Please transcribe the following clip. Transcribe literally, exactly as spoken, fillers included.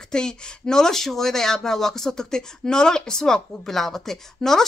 Nolosha hooyada aabaha waa kasoo tagtay, nolol cusubaa kuu bilaabatay nolosha.